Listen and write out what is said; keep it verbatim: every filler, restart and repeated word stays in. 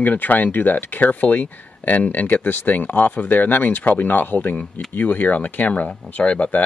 I'm gonna try and do that carefully and, and get this thing off of there. And that means probably not holding you here on the camera. I'm sorry about that.